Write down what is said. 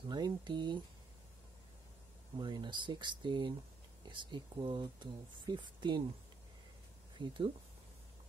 90 minus 16 is equal to 15 V2.